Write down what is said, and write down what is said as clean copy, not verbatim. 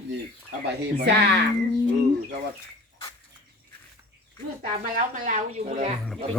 นี่ เอาไปเฮ สาม เออ ก็ว่า มือตามมาแล้วมาแล้วอยู่มื้อละ